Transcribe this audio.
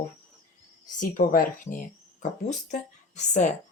Всій поверхні капусти все.